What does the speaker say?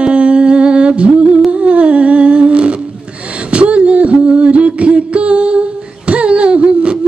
भुवा फुल हो रुखको फल।